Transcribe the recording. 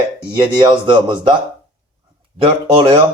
7 yazdığımızda 4 oluyor.